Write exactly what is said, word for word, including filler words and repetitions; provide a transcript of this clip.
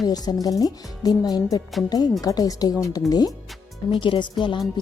వేరుశనగల్ని దీని పైన పెట్టుకుంటే ఇంకా టేస్టీగా ఉంటుంది. మీకు ఈ రెసిపీ ఎలా అనిపించింది?